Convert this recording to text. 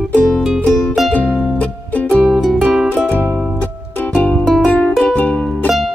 (no speech)